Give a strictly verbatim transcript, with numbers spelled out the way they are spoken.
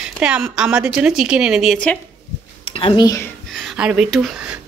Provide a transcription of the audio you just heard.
তাই আমাদের জন্য চিকেন এনে দিয়েছে। আমি আর বেটু।